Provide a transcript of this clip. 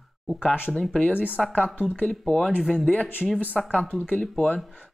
o caixa da empresa e sacar tudo que ele pode, vender ativo e sacar tudo que ele pode.